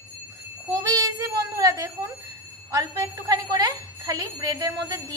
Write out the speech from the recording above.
খুবই ইজি বন্ধুরা, দেখুন অল্প একটুখানি করে খালি ব্রেডের মধ্যে।